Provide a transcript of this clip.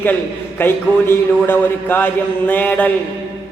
കൈക്കൂലിയിലൂടെ ഒരു കാര്യം നേടൽ.